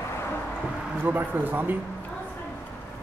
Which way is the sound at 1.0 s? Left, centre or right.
Right.